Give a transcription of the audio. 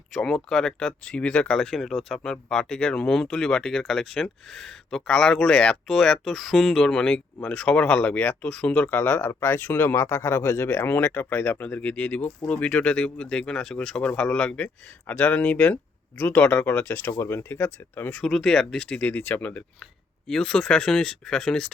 চমৎকার একটা থ্রি পিসের কালেকশন। এটা হচ্ছে আপনার বাটিকের মোমতুলি বাটিকের কালেকশন। তো কালারগুলো এত এত সুন্দর, মানে মানে সবার ভালো লাগবে, এত সুন্দর কালার। আর প্রাইস শুনলে মাথা খারাপ হয়ে যাবে, এমন একটা প্রাইস আপনাদেরকে দিয়ে দিব। পুরো ভিডিওটা দেখবেন, আশা করি সবার ভালো লাগবে। আর যারা নেবেন দ্রুত অর্ডার করার চেষ্টা করবেন, ঠিক আছে? তো আমি শুরুতেই অ্যাড্রেসটি দিয়ে দিচ্ছি আপনাদের। ইউসুফ ফ্যাশনিস্ট।